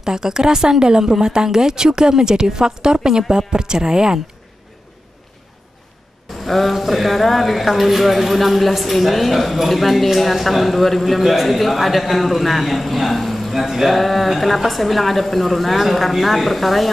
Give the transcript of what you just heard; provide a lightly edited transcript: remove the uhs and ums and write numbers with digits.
Kekerasan dalam rumah tangga juga menjadi faktor penyebab perceraian. Perkara di tahun 2016 ini dibanding dengan tahun 2015 itu ada penurunan. Kenapa saya bilang ada penurunan? Karena perkara yang